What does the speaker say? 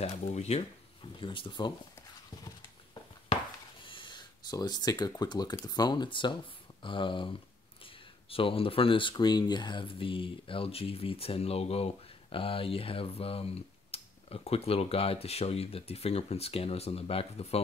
Tab over here. And here's the phone. So let's take a quick look at the phone itself. So on the front of the screen, you have the LG V10 logo. You have a quick little guide to show you that the fingerprint scanner is on the back of the phone.